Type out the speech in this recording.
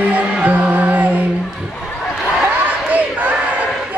Happy.